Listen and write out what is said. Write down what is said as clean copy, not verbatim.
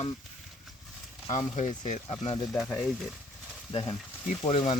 আম হয়েছে আপনাদের দেখা, এই যে দেখেন কি পরিমাণ।